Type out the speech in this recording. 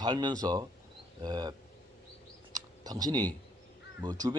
살면서 당신이 뭐 주변.